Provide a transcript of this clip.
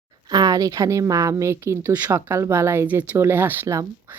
আর এখানে মা মেয়ে কিন্তু সকালবেলায় যে চলে আসলাম।